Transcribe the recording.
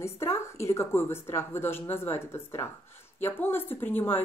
Страх или какой вы страх, вы должны назвать этот страх. Я полностью принимаю.